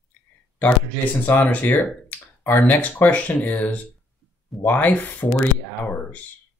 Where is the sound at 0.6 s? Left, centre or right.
Left.